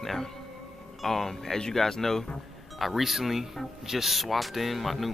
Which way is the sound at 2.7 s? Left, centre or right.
Centre.